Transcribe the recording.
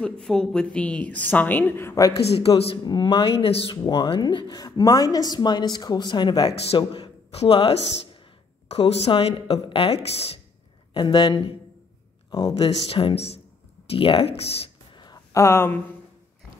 With the sign, right? Because it goes minus 1 minus minus cosine of x, so plus cosine of x, and then all this times dx.